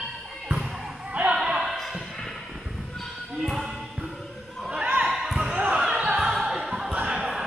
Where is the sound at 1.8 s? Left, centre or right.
Centre.